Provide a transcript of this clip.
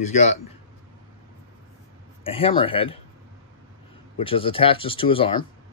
He's got a hammerhead, which is attached to his arm.